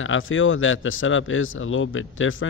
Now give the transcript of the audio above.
I feel that the setup is a little bit different.